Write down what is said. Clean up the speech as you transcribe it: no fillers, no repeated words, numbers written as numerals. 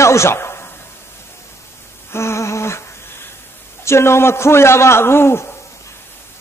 ဥစ္စာ။ ဟာ ကျွန်တော်မခိုးရပါဘူး။